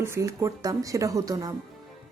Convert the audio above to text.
Feel করতাম, সেটা হতো না।